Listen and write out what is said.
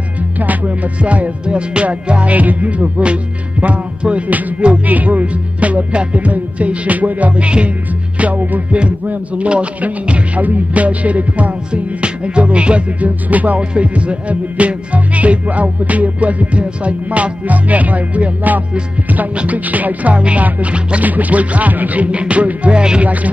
Conquering messiahs, that's where I got of the universe. Bomb first, this is will get worse. Telepathic meditation, whatever kings. Travel within rims of lost dreams. I leave blood-shaded crime scenes and go to residence without traces of evidence. Vapor out for dear presidents like monsters, snap like real lobsters. Science fiction like Tyrannophis. My music breaks oxygen and reverse gravity like a